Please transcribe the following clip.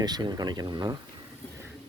விஷயங்கள் கவனிக்கணும்னா.